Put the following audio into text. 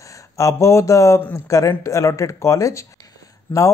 above the current allotted college. Now